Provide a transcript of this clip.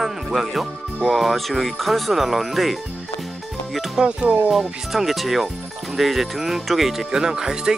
모양이죠. 와, 지금 여기 카누스 날라왔는데 이게 토파노스하고 비슷한 개체예요. 근데 이제 등 쪽에 이제 연한 갈색.